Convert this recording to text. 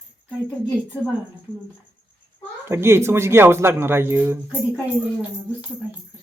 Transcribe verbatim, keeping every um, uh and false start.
काहीतरी घ्यायचं बाळाला पण. तर घ्यायचं म्हणजे घ्यावंच लागणार आहे. कधी काही अं, वस्तू काही.